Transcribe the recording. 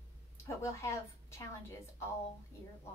But we'll have challenges all year long.